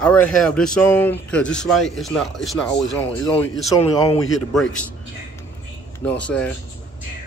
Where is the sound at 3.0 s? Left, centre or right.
Left.